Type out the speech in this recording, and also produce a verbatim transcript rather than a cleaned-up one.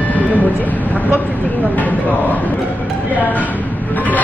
이게 뭐지? 닭껍질 튀긴 것 같은데.